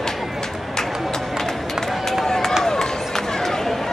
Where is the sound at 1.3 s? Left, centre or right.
Centre.